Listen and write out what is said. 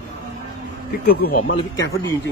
พริกเกลือคือหอมมากเลยพริกแกงเขาดีจริง